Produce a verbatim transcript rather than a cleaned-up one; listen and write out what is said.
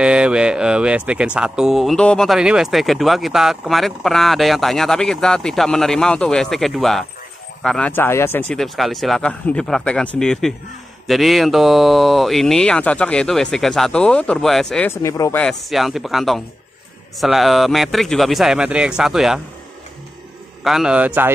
W, W S T Gen satu. Untuk motor ini W S T Gen dua kita kemarin pernah ada yang tanya, tapi kita tidak menerima untuk W S T Gen dua karena cahaya sensitif sekali. Silakan dipraktekkan sendiri. Jadi untuk ini yang cocok yaitu W S T Gen satu, Turbo S E, Seni Pro P S yang tipe kantong. Sel, eh, Matrix juga bisa ya, Matrix X satu ya. Kan eh, cahaya.